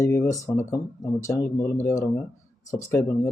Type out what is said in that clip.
Viewers வணக்கம். நம்ம சேனலுக்கு முதல் முறையாக வரவங்க சப்ஸ்கிரைப் பண்ணுங்கள்.